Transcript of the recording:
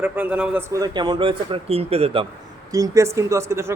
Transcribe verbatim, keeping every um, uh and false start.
আপনারা জানাবো আজকে বাজার কেমন রয়েছে আপনার কিং পেঁয়াজের দাম। কিং পেঁয়াজ কিন্তু আজকে দর্শক।